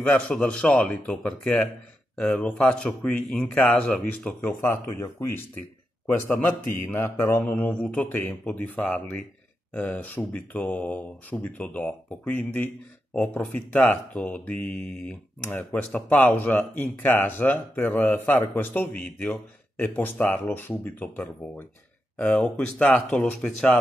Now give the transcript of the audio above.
Diverso dal solito perché lo faccio qui in casa, visto che ho fatto gli acquisti questa mattina, però non ho avuto tempo di farli subito, subito dopo. Quindi ho approfittato di questa pausa in casa per fare questo video e postarlo subito per voi. Ho acquistato lo speciale.